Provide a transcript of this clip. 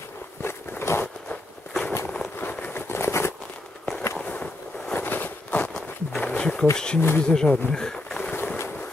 Na razie kości nie widzę żadnych.